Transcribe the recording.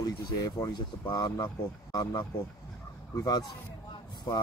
Deserved one. He's at the bar and that, but we've had far.